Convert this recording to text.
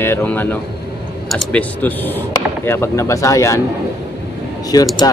Merong ano, asbestos. Kaya pag nabasa yan, sure ka.